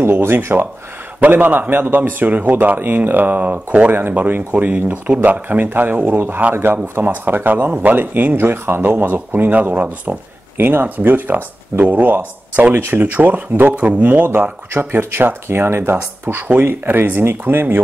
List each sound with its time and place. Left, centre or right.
0.0 s speech: right
6.1 s speech: right
14.7 s speech: right